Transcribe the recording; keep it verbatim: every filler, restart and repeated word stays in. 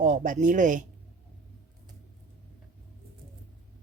ออกแบบนี้เลย